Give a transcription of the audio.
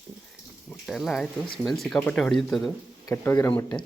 ಮೊಟ್ಟೆ ಎಲ್ಲ ಆಯಿತು, ಸ್ಮೆಲ್ ಸಿಕ್ಕಾಪಟ್ಟೆ ಹೊಡೆಯುತ್ತದು ಕೆಟ್ಟೋಗಿರೋ ಮೊಟ್ಟೆ.